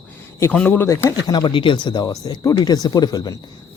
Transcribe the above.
এই খণ্ডগুলো দেখেন, এখানে আবার ডিটেলসে দেওয়া আছে, একটু ডিটেলসে পড়ে ফেলবেন।